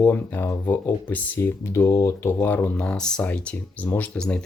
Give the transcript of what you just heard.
В описі до товару на сайті. Зможете знайти.